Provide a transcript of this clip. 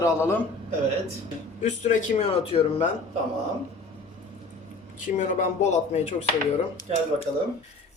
Alalım. Evet. Üstüne kimyon atıyorum ben. Tamam. Kimyonu ben bol atmayı çok seviyorum. Gel bakalım.